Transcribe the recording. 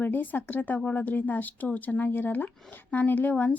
ಸಕ್ಕರೆ ತಗೊಳ್ಳೋದ್ರಿಂದ ಅಷ್ಟು ಚೆನ್ನಾಗಿರಲ್ಲ. ನಾನಿಲ್ಲಿ ಒಂದು